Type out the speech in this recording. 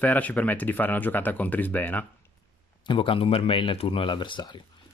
Fera ci permette di fare una giocata con Trisbena, evocando un Mermail nel turno dell'avversario.